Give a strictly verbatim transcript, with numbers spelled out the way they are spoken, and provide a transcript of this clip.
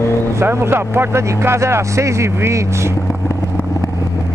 Saímos da porta de casa, era seis e vinte.